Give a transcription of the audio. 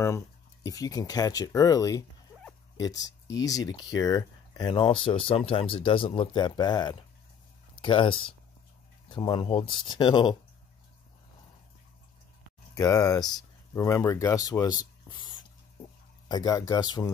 If you can catch it early, it's easy to cure, and also sometimes it doesn't look that bad. Gus, come on, hold still. Gus, remember Gus was, I got Gus from